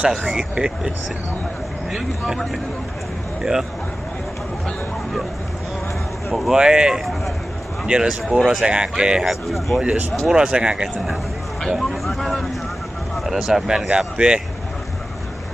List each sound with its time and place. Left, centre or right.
0.1 s speech: centre
0.4 s speech: centre
6.3 s speech: centre
9.3 s speech: centre
9.8 s speech: centre
11.7 s speech: centre